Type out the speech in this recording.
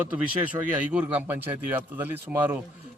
ಇವತ್ತು ವಿಶೇಷವಾಗಿ ಐಗೂರು ಗ್ರಾಮ ಪಂಚಾಯತಿ ವ್ಯಾಪ್ತದಲ್ಲಿ ಸುಮಾರು